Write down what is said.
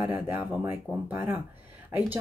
De a vă mai compara. Aici